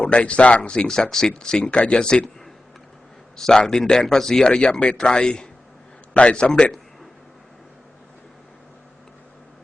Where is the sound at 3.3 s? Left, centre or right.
Centre.